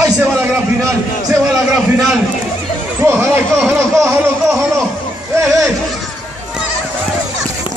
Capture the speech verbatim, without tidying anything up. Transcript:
Ahí se va la gran final, se va la gran final. Cójalo, cójalo, cójalo, cójalo. ¡Eh, eh!